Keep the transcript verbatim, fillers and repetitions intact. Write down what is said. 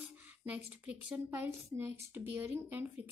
Next friction piles, next bearing and friction.